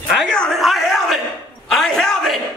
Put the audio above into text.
I got it! I have it! I have it!